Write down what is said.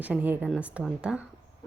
ಹೇಗೆ ಅನ್ನಿಸ್ತು ಅಂತ.